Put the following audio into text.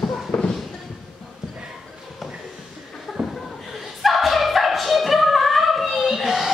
Sapienza chi più mani!